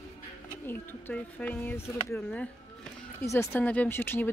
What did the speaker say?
I tutaj fajnie jest zrobione. I zastanawiam się, czy nie